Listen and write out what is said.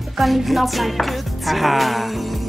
Ik kan niet vanaf blijven. Haha.